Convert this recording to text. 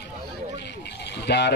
Dar.